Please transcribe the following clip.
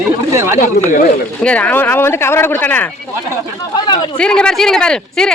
இங்க அவன் வந்து கவரோட கொடுத்தானா? சீருங்க பாரு, சீருங்க பாரு, சீரு.